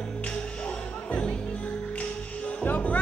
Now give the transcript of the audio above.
No.